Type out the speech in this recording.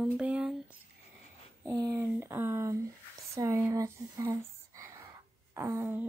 Bands. And sorry about the mess.